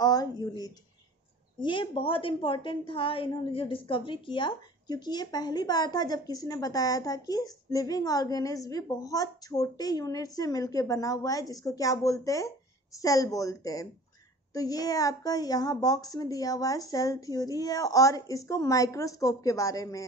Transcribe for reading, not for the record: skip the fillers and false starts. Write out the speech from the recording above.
और यूनिट। ये बहुत इम्पॉर्टेंट था इन्होंने जो डिस्कवरी किया, क्योंकि ये पहली बार था जब किसी ने बताया था कि लिविंग ऑर्गेनिज्म भी बहुत छोटे यूनिट से मिलके बना हुआ है, जिसको क्या बोलते हैं, सेल बोलते हैं। तो ये आपका यहाँ बॉक्स में दिया हुआ है, सेल थ्योरी है और इसको माइक्रोस्कोप के बारे में।